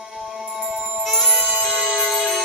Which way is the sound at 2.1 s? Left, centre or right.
Centre.